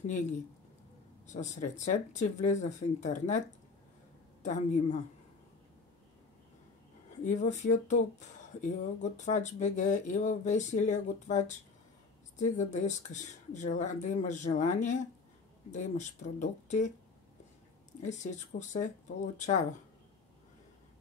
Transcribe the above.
Книги с рецепти, влиза в интернет, там има и в YouTube, и в Готвач БГ, и в Веселия готвач. Стига да искаш, да имаш желание, да имаш продукти и всичко се получава.